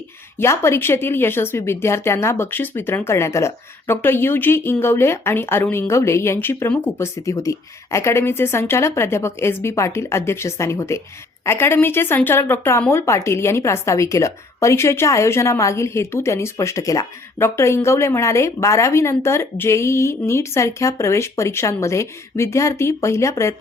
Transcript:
या परीक्षेतील यशस्वी विद्यार्थ्यांना बक्षीस वितरण करण्यात आलं. डॉक्टर UG Ingawale आणि अरुण इंगवले यांची प्रमुख उपस्थिती होती. अकॅडमीचे संचालक प्राध्यापक SB Patil अध्यक्षस्थानी होते. अकॅडमीचे संचालक डॉक्टर अमोल पाटील यांनी प्रास्ताविक केलं. परीक्षेच्या आयोजनामागील हेतू त्यांनी स्पष्ट केला. डॉक्टर इंगवले म्हणाले, 12वी नंतर जेईई, नीट सारख्या प्रवेश परीक्षांमध्ये विद्यार्थी पहिल्या प्रयत्नात.